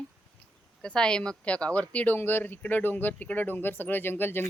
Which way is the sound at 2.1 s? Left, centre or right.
Left.